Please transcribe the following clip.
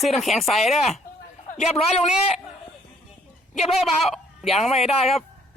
ซื้อน้ำแข็งใสเด้อ เรียบร้อยตรงนี้ เรียบร้อยเปล่ายังไม่ได้ครับ